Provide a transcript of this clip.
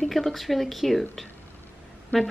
Think it looks really cute. My